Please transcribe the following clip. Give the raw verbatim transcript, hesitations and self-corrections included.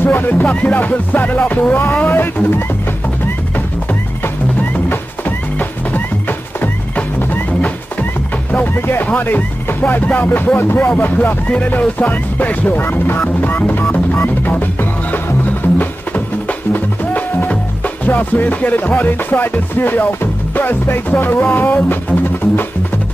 You want to cock it up and saddle up the ride. Don't forget, honeys, five pound before twelve o'clock. See a little something special. Trust me, it's getting hot inside the studio. First date's on the roll.